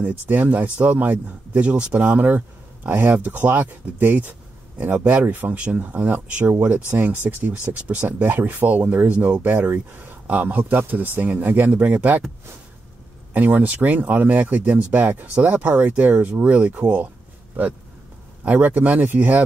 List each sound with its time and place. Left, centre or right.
0.0 s speech: right
13.3 s speech: right
18.4 s speech: right